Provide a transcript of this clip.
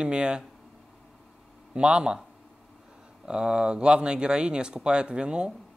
Фильме «Мама» главная героиня искупает вину.